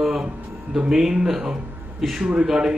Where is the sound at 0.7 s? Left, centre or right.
Centre.